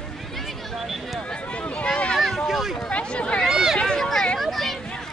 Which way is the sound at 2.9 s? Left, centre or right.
Left.